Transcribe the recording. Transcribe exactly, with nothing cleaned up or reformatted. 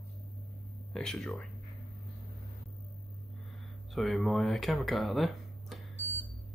Extra dry. Sorry, my uh, camera cut out there.